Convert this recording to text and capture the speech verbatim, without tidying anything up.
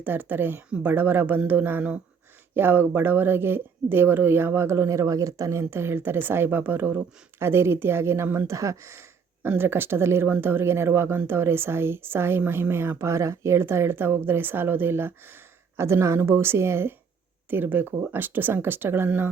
ಇರ್ತಾರೆ, ಬಡವರ ಬಂಧು ನಾನು, ಯಾವಾಗ ಬಡವರಿಗೆ ದೇವರು ಯಾವಾಗಲೂ ನೆರವಾಗಿರ್ತಾನೆ ಅಂತ ಹೇಳ್ತಾರೆ ಸಾಯಿಬಾಬಾರವರು. ಅದೇ ರೀತಿಯಾಗಿ ನಮ್ಮಂತಹ ಅಂದರೆ ಕಷ್ಟದಲ್ಲಿರುವಂಥವರಿಗೆ ನೆರವಾಗುವಂಥವರೇ ಸಾಯಿ. ಸಾಯಿ ಮಹಿಮೆ ಅಪಾರ, ಹೇಳ್ತಾ ಹೇಳ್ತಾ ಹೋದರೆ ಸಾಲೋದಿಲ್ಲ, ಅದನ್ನು ಅನುಭವಿಸಿಯೇ ತೀರಬೇಕು. ಅಷ್ಟು ಸಂಕಷ್ಟಗಳನ್ನು.